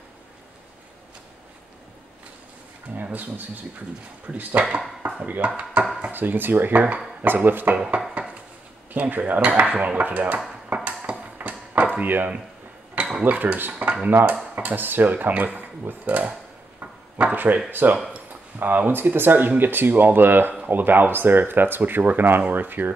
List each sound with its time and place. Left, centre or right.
3.0 s speech: right
5.8 s chopping: right
6.1 s speech: right
7.7 s speech: right
10.7 s a sound: right
12.9 s dishes: right
13.2 s speech: right
16.8 s a sound: right
17.6 s speech: right